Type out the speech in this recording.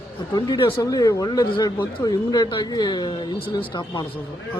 20 ಡೇಸಲ್ಲಿ ಒಳ್ಳೆ ರಿಸಲ್ಟ್ ಬಂತು. ಇಮಿಡಿಯೇಟಾಗಿ ಇನ್ಸುಲಿನ್ ಸ್ಟಾಪ್ ಮಾಡಿಸೋದು.